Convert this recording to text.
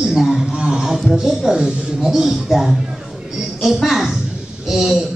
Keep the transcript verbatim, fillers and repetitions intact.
A, al proyecto del kirchnerista. Es más, eh,